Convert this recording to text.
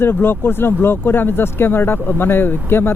Blog করছিলাম, blog করে আমি জাস্ট ক্যামেরাটা মানে ক্যামেরা।